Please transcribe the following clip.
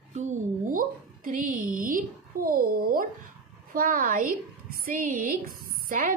2, 3, 4, 5, 6, 7.